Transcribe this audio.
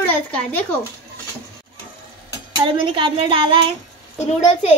Noodles का देखो. अरे, मैंने कांदा डाला है. ये नूडल्स है.